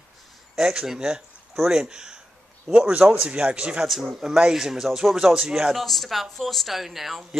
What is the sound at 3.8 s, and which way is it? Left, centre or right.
A man's voice, centre.